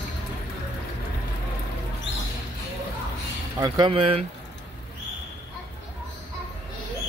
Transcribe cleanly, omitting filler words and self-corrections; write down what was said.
I'm coming.